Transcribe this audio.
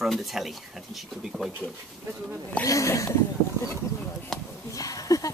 On the telly. I think she could be quite good.